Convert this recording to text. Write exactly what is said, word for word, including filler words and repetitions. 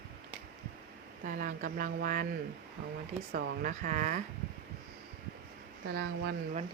ตารางกำลังวันของวันที่สองนะคะ ตารางวันวัน